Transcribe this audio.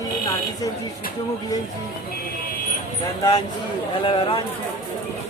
নার্গিস আনছি, সূর্যমুখী আনছি, গেন্দা আনছি, অ্যালোভেরা আনছি।